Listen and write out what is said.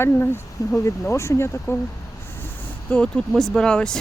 Відношення такого. То тут ми збирались.